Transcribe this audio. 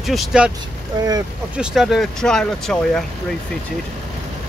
I've just had a trailer tyre refitted.